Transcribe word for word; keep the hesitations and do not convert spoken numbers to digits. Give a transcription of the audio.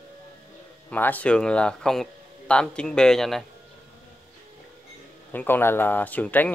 Mã sườn là không tám chín B nha anh em. Những con này là sườn trắng.